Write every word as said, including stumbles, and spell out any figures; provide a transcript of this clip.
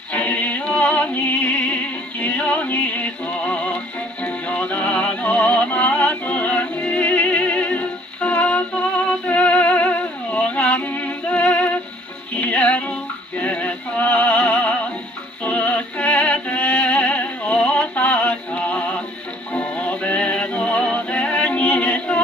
清に清にと千代田の松に片手拝んで消える下駄つけて大阪神戸の電車。